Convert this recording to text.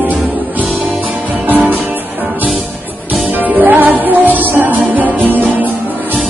Gracias a.